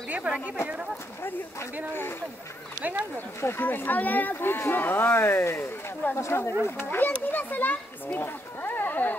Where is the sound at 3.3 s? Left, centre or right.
Left.